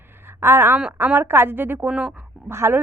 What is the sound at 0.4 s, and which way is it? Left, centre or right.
A woman's voice, right.